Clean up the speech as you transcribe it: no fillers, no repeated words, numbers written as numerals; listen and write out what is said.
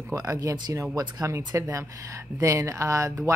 against, you know, what's coming to them, then the